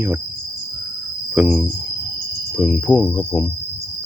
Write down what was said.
ฮอดเผิ้งโพรงครับผม